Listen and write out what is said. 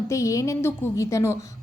ಏನೆಂದು ಕೂಗಿದನು?